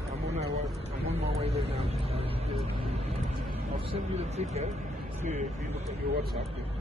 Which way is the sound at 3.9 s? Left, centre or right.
Right.